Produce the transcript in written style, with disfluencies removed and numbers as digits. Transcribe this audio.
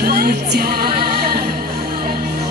Життя.